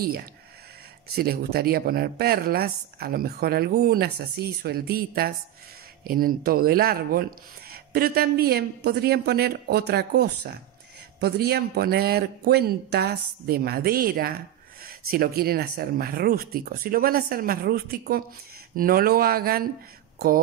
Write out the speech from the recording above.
Si les gustaría poner perlas, a lo mejor algunas así sueltitas en todo el árbol, pero también podrían poner otra cosa. Podrían poner cuentas de madera si lo quieren hacer más rústico. Si lo van a hacer más rústico, no lo hagan con